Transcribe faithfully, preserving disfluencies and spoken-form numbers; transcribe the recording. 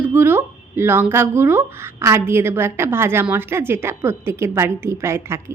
গুঁড়ো, লঙ্কা গুঁড়ো আর দিয়ে দেবো একটা ভাজা মশলা, যেটা প্রত্যেকের বাড়িতেই প্রায় থাকে।